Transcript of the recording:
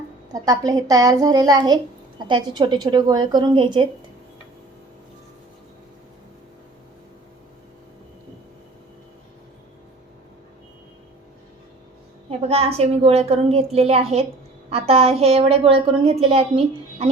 तर आता आपलं हे तयार झालेलं आहे. आता याचे छोटे छोटे गोळे करून घ्यायचेत. हे बघा, असे मी गोळे करून घेतलेले आहेत. आता हे एवढे गोळे करून घेतलेले आहेत मी. आणि